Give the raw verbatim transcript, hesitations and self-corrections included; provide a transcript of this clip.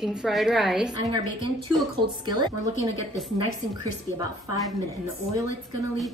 Fried rice. Adding our bacon to a cold skillet. We're looking to get this nice and crispy, about five minutes. And the oil it's gonna leave.